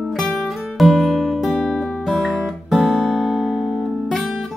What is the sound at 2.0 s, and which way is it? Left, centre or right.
Music, centre.